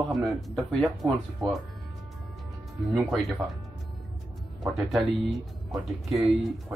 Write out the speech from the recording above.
Xam ne dafa yàqu woon si port, ñu ngi koy defar côté tali yi, côté quai yi.